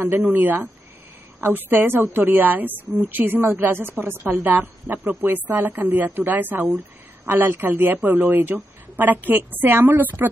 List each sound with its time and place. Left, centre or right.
0.1 s a woman's voice: right